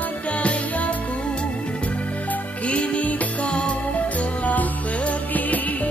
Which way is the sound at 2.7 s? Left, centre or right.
Left.